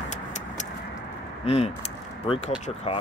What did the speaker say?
Brew Culture Coffee.